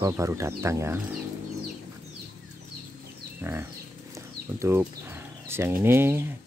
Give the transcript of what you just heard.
Baru datang ya. Nah, untuk siang ini.